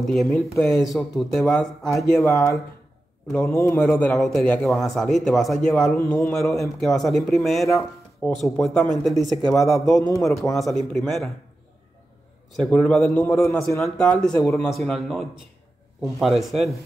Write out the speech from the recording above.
10,000 pesos tú te vas a llevar los números de la lotería que van a salir. Te vas a llevar un número que va a salir en primera, o supuestamente él dice que va a dar dos números que van a salir en primera. Seguro él va del número nacional tarde y seguro nacional noche. Un parecer.